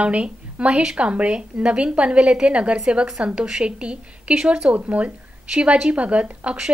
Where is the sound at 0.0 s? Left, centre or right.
Right.